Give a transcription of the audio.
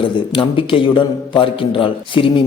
நம்பிக்கையுடன் பார்க்கின்றாள். சிறுமி.